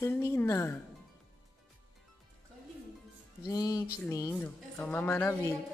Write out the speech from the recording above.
Celina. Gente, lindo. É uma maravilha.